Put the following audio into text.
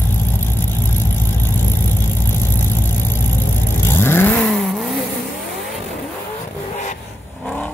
(no speech)